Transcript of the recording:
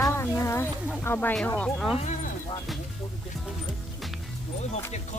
ก้านนะคะ เอาใบออกเนาะ โอ้ยหกเจ็ดคน